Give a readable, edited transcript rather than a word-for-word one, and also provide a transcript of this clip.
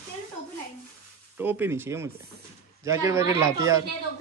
टोपी नहीं चाहिए मुझे, जैकेट वैकेट लाती यार।